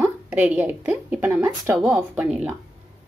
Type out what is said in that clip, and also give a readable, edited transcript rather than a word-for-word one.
Ready ஆகிடுது. இப்போ நம்ம ஸ்டவ்வை ஆஃப் பண்ணிடலாம்.